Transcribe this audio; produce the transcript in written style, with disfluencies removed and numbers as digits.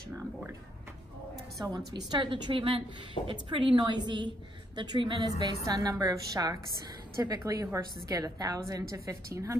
On board. So once we start the treatment, it's pretty noisy. The treatment is based on number of shocks. Typically, horses get 1,000 to 1,500.